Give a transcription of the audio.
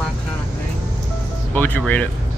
What would you rate it?